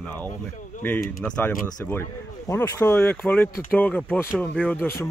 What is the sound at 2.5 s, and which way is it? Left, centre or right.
Speech, left.